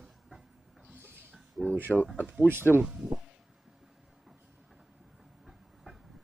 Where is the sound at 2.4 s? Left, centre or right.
Right.